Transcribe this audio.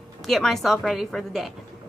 Get myself ready for the day.